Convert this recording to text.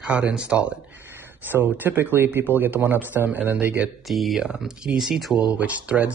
How to install it. So typically people get the OneUp stem and then they get the EDC tool, which threads